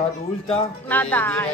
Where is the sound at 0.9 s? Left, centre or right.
Centre.